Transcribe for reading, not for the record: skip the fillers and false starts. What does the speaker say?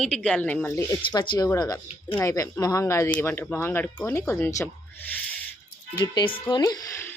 నీట్గా కాలినాయి. మళ్ళీ ఎచ్చి పచ్చిగా కూడా కాదు. ఇంకా అయిపోయి మొహం కాదు ఏమంటారు, మొహం కడుక్కొని కొంచెం జుట్టు వేసుకొని.